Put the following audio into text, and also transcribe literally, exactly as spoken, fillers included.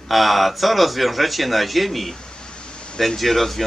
A co rozwiążecie na ziemi, będzie rozwiązane.